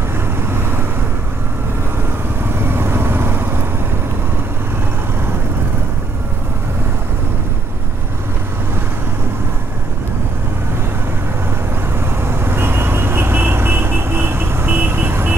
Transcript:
(no speech)